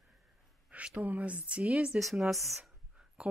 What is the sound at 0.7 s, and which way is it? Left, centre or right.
Speech, right.